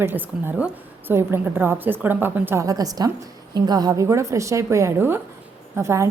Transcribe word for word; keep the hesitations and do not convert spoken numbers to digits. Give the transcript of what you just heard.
పెట్టేసుకున్నారు. So ఇప్పుడు ఇంకా drop చేసుకోవడం పాపం చాలా కష్టం. ఇంకా హవి కూడా ఫ్రెష్ అయిపోయాడు. ఫ్యాన్.